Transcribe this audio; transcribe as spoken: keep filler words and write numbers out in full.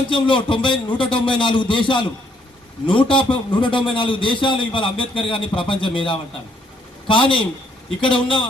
ప్రపంచంలో తొంభై నూట తొంభై నాలుగు దేశాలు నూట నూట తొంభై నాలుగు దేశాలు ఇవాళ అంబేద్కర్ గారిని ప్రపంచ మేధావంటారు. కానీ ఇక్కడ ఉన్న.